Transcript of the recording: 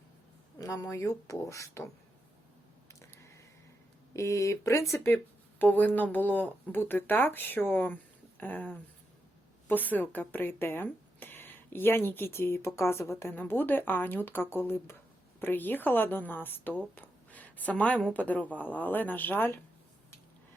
На мою пошту. І, в принципі, повинно було бути так, що посилка прийде. Я Нікіті її показувати не буду, а Анютка, коли б приїхала до нас, то б сама йому подарувала. Але, на жаль,